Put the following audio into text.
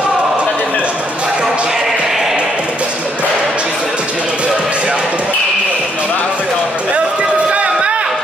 Hey, let's get this guy a map!